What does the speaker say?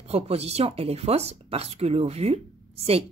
Proposition, elle est fausse parce que l'ovule, c'est